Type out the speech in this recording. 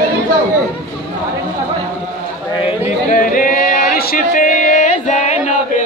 करे अर्श पे ये ज़ैनब।